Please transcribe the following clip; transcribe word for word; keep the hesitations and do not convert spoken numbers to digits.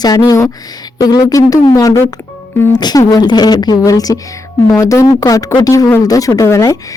জানিও। এগুলো কিন্তু মড কি বলতে কি বলছি, মদন কটকটি বলতো ছোটোবেলায়।